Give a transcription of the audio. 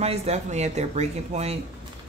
Somebody's definitely at their breaking point.